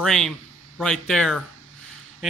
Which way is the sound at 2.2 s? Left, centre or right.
Centre.